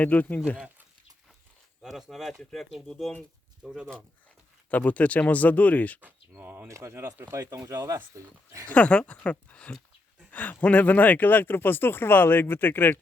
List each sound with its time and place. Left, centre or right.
0.0 s speech: left
1.8 s speech: centre
3.6 s speech: centre
4.7 s speech: left
6.0 s speech: right
6.7 s speech: right
7.7 s speech: right
8.7 s speech: centre